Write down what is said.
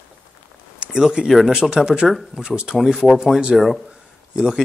You look at your initial temperature, which was 24.0. You look at